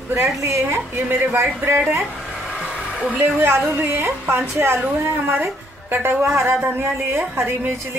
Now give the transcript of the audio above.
Bread लिए हैं, ये मेरे वाइट ब्रेड हैं। उबले हुए आलू लिए हैं, 5-6 आलू हैं हमारे। कटा हुआ हरा धनिया लिए, हरी मिर्च ली।